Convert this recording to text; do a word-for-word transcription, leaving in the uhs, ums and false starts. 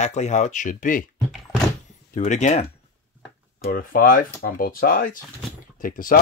Exactly how it should be. Do it again. Go to five on both sides. Take this out.